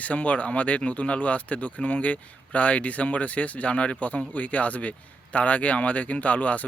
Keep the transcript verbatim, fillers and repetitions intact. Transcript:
December আমাদের নতুন আলু আসতে দক্ষিণবঙ্গে প্রায় ডিসেম্বরের শেষ, জানুয়ারির প্রথম উইকে আসবে, তার আগে আমাদের কিন্তু আলু আসবে।